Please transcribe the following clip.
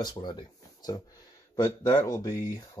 That's what I do. So, but that will be